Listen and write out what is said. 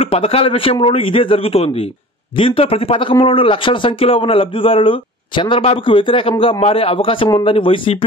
పథకాల విషయంలోనూ ఇదే జరుగుతోంది. దీంతో ప్రతి పథకంలోనూ లక్షల సంఖ్యలో ఉన్న లబ్ధిదారులు చంద్రబాబుకు వ్యతిరేకంగా మారే అవకాశం ఉందని వైసీపీ.